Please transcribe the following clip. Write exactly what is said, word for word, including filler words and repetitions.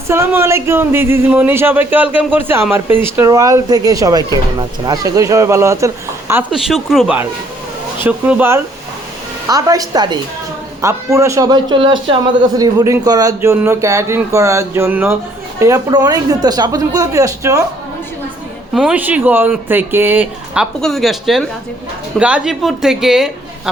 আসসালামু আলাইকুম, this is মনি। সবাইকে welcome করছি আমার page star world থেকে। সবাই কেমন আছেন? আশা করি সবাই ভালো আছেন। আজকে শুক্রবার, শুক্রবার আঠাশ তারিখ। আপুরা সবাই চলে আসছে আমাদের কাছে রিবন্ডিং করার জন্য, ক্যারাটিন করার জন্য। এই আপুরা অনেক দূর আসছে। আপু, তুমি কোথা থেকে আসছো? মুন্সিগঞ্জ থেকে। আপু কোথা থেকে আসছেন? গাজীপুর থেকে।